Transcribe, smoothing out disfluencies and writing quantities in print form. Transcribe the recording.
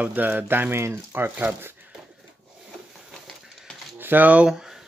Of the Diamond Archetypes. So,